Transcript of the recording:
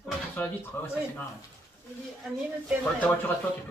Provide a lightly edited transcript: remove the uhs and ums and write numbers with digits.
Sur la vitre, ouais, ça c'est bien. อันนี้มันเป็น Pour ta voiture à toi, tu peux.